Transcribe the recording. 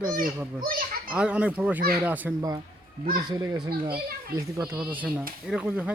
বিয়ে করবেন। আর অনেক প্রবাসী বাইরে আছেন বা বিদেশে চলে গেছেন বা বেশি কথা পারতেছেন না, এরকম যে হয়।